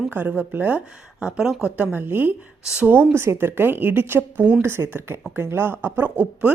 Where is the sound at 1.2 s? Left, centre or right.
Centre.